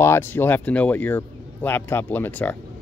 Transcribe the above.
Watts. You'll have to know what your laptop limits are.